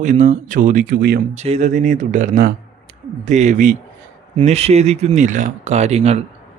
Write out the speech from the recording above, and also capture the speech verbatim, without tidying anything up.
എന്ന് ചോദിക്കുകയും ചെയ്തതിനെ തുടർന്ന് ദേവി നിഷേധിക്കുന്നില്ല കാര്യങ്ങൾ.